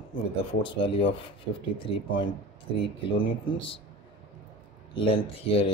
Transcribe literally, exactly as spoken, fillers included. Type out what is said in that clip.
with a force value of fifty-three point three kilonewtons. Length here.